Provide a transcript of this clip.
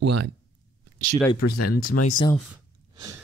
What? Should I present myself?